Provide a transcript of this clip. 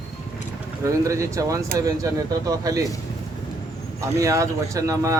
रवींद्रजी चव्हाण साहेब यांच्या नेतृत्वाखाली आम्ही आज वचननामा.